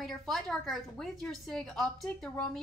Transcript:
Flat dark earth with your SIG optic, the Romi.